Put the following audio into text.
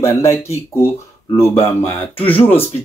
Bandaki kolobama toujours.